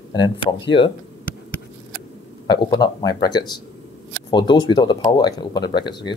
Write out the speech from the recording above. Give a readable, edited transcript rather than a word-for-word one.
And then from here, I open up my brackets. For those without the power, I can open the brackets, okay?